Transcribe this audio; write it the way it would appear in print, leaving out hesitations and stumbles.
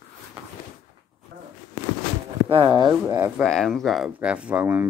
So,